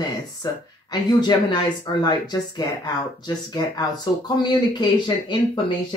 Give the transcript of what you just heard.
And you Geminis are like, just get out, just get out. So communication, information.